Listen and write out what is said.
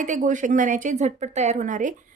ते गोल शेंगदाण्याचे झटपट तयार होणारे.